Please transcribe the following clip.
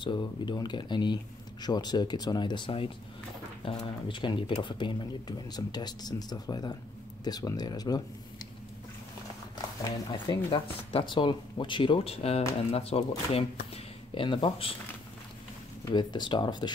So we don't get any short circuits on either side, which can be a bit of a pain when you're doing some tests and stuff like that. This one there as well. And I think that's all what she wrote, and that's all what came in the box with the star of the